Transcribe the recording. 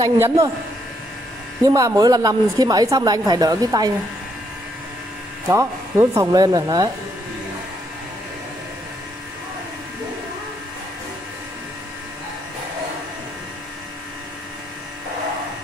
Anh nhấn thôi. Nhưng mà mỗi lần làm khi mà ấy xong là anh phải đỡ cái tay. Đó, nó phồng lên rồi đấy.